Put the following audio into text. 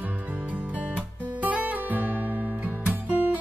(no speech)